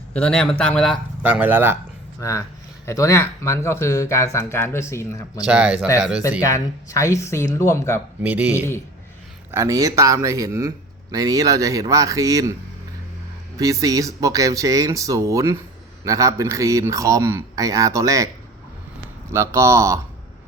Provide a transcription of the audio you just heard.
คือตัวเนี้ยมันตั้งไว้ละ ตั้งไว้แล้วล่ะ ไอตัวเนี้ยมันก็คือการสั่งการด้วย scene นะครับเหมือน ใช่สั่งการด้วย แต่เป็นการใช้ scene ร่วมกับ MIDI MIDI อันนี้ตามในเห็นในนี้เราจะเห็นว่า clean PC Program Change 0นะครับ เป็น clean com IR ตัวแรก แล้วก็